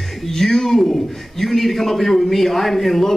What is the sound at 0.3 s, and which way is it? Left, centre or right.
A man's voice, centre.